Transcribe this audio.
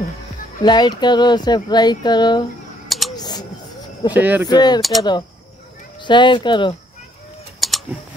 Like करो, subscribe करो, share करो, शेयर करो, शेयर करो।